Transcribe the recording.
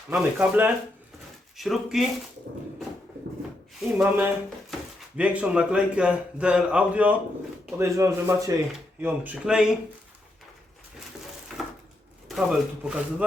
Mamy kable, śrubki i mamy większą naklejkę DL Audio. Podejrzewam, że Maciej ją przyklei. Kabel tu pokazywałem.